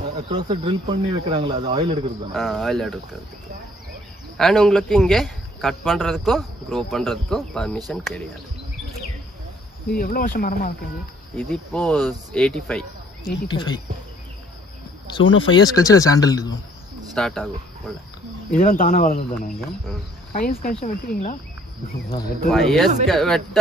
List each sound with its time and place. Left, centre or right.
0.3 s speech: centre
2.3 s speech: centre
4.4 s speech: centre
9.9 s speech: left
11.3 s speech: centre
15.5 s speech: centre
18.5 s speech: left
22.5 s speech: centre